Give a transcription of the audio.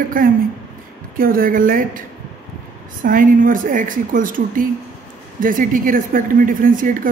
रखा है हमें, तो क्या हो जाएगा, let sine inverse x equals to t, जैसे टी के रेस्पेक्ट में डिफ्रेंशिएट।